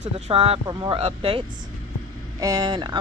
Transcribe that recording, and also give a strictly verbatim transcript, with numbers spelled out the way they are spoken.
To the tribe for more updates. And I'm